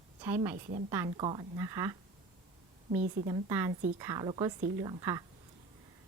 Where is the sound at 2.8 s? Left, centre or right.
Right.